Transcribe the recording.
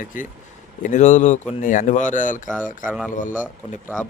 ఎన్ని రోజులు కొన్ని అనివార్య కారణాల వల్ల కొన్ని ప్రాబ్లం.